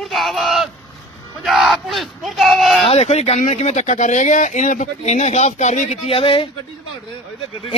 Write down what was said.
مردہ باد، پنجاب پولیس مردہ باد۔ آہ دیکھو جی، گن مین کیویں دھکا کر رہیا ہیگا۔ ایہناں خلاف کارروائی کیتی جاوے۔